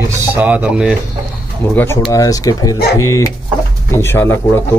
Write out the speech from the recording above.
साथ हमने मुर्गा छोड़ा है इसके, फिर भी इंशाल्लाह कूड़ा।